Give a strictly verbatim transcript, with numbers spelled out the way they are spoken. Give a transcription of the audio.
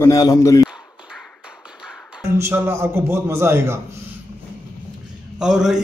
बना अल्हम्दुलिल्लाह। इंशाल्लाह आपको बहुत मज़ा आएगा। और।